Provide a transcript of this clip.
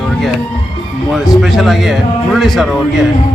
ಅವರಿಗೆ, ಸ್ಪೆಷಲಾಗಿ ಮುರಳಿ ಸರ್ ಅವ್ರಿಗೆ.